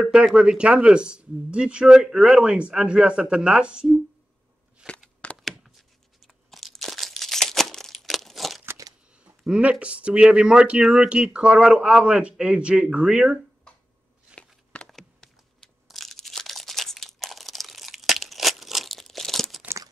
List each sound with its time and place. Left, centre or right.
0.0 s speech: centre
4.8 s a sound: centre
5.4 s a sound: centre
6.7 s crumpling: centre
9.5 s speech: right
14.9 s computer keyboard: centre
15.9 s crunch: centre